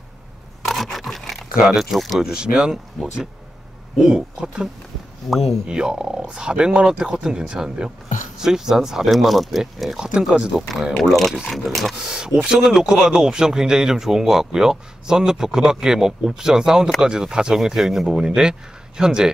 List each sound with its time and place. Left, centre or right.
0.9 s dog: centre
1.6 s speech: centre
2.2 s speech: centre
4.0 s speech: centre
5.2 s speech: centre
5.7 s speech: centre
9.9 s speech: centre
10.7 s speech: centre
11.9 s speech: centre